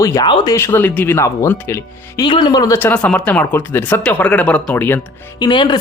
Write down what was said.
ಯಾವ ದೇಶದಲ್ಲಿದ್ದೀವಿ ನಾವು ಅಂತ ಹೇಳಿ. ಈಗಲೂ ನಿಮ್ಮಲ್ಲಿ ಒಂದಷ್ಟು ಜನ ಸಮರ್ಥನೆ ಮಾಡ್ಕೊಳ್ತಿದ್ದೀರಿ, ಸತ್ಯ ಹೊರಗಡೆ ಬರುತ್ತೆ ನೋಡಿ ಅಂತ. ಇನ್ನೇನ್ರಿ?